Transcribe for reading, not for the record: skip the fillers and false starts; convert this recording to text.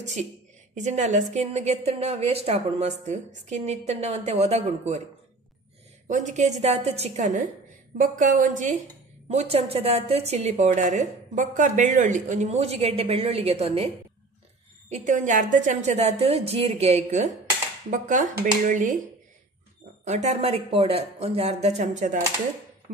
ರುಚಿ ಇಜಂಡಲ್ಲ skin ಗೆತ್ತಂಡ waste ಆಪುಂಡು ಮಸ್ತ್. ಸ್ಕಿನ್ ಇತ್ತಂಡ ಒಂತೆ ಒದಗುಂಡು ಕೋರಿ. 1 ಕೆಜಿ ದಾತ್ ಚಿಕನ್, ಬೊಕ್ಕ ಒಂಜಿ 3 ಚಮಚದಾತ್ ಚಿಲ್ಲಿ ಪೌಡರ್, ಬೊಕ್ಕ ಬೆಳ್ಳುಳ್ಳಿ ಒಂಜಿ 3 ಗೆಡ್ಡೆ ಬೆಳ್ಳುಳ್ಳಿಗೆ ತೊನ್ನೆ. ಇತ್ತೆ ಒಂಜಿ ಅರ್ಧ ಚಮಚದಾತ್ ಜೀರಿಗೆ ಐಕ್, ಬೊಕ್ಕ ಬೆಳ್ಳುಳ್ಳಿ ಟರ್ಮರಿಕ್ ಪೌಡರ್ ಒಂಜಿ ಅರ್ಧ ಚಮಚದಾತ್.